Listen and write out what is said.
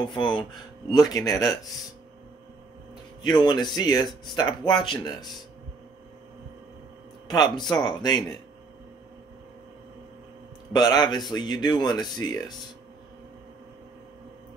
Phone looking at us. You don't want to see us, stop watching us. Problem solved, ain't it? But obviously you do want to see us.